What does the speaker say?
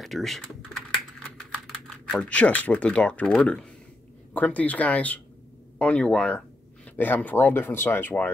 Are just what the doctor ordered. Crimp these guys on your wire. They have them for all different size wires.